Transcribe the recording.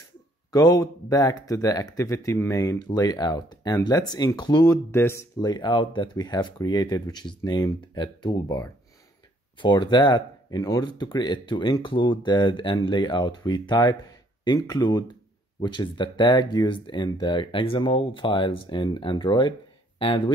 Go back to the activity main layout and let's include this layout that we have created, which is named a toolbar. For that, in order to create to include the end layout, we type include, which is the tag used in the XML files in Android, and we